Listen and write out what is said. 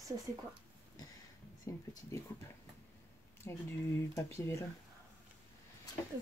Ça c'est quoi? C'est une petite découpe avec du papier vellum.